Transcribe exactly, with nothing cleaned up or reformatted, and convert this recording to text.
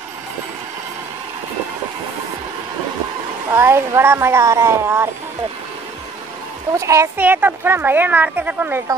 Guys बड़ा मजा आ रहा है यार। तो कुछ ऐसे है तो थोड़ा मजे मारते फिर आपको मिलता हूँ।